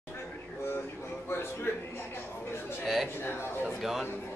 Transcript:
Hey, how's it going?